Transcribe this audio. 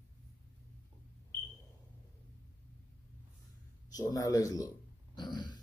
So now let's look.